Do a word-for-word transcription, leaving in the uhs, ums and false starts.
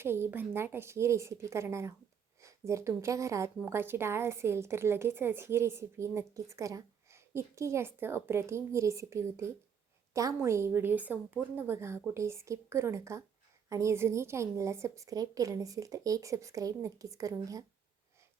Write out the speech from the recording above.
भन्नाट अशी रेसिपी करणार आहोत. जर तुमच्या घरात मुगाची डाळ असेल तर लगेचच ही रेसिपी नक्कीच करा. इतकी जास्त अप्रतिम ही रेसिपी होते, त्यामुळे व्हिडिओ संपूर्ण बघा, कुठेही स्किप करू नका. आणि अजूनही चॅनलला सबस्क्राईब केलं नसेल तर एक सबस्क्राईब नक्कीच करून घ्या.